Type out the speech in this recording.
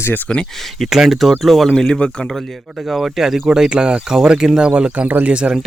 చేసుకుని ఇట్లాంటి తోటలో వాళ్ళు మిల్లీబగ్ కంట్రోల్ చేయాలి కాబట్టి అది కూడా ఇట్లా కవర్ కింద వాళ్ళు కంట్రోల్ చేశారంటే.